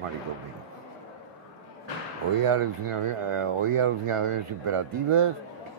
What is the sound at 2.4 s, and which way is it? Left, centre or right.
Speech, right.